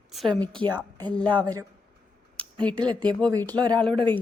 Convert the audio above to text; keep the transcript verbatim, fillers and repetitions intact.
ശ്രമിക്കുക എല്ലാവരും. വീട്ടിലെത്തിയപ്പോൾ വീട്ടിലൊരാളിവിടെ വെയിറ്റ്.